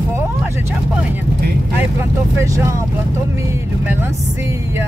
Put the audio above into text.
For, a gente apanha. Aí plantou feijão, plantou milho, melancia.